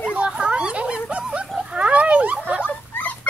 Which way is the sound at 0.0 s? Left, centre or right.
Centre.